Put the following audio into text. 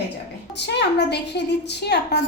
যাবে। হচ্ছে আমরা দেখিয়ে দিচ্ছি আপনাদের।